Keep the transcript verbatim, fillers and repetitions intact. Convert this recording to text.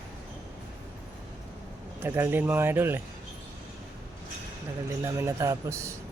Tagal din mga idol eh. Tagal din namin natapos.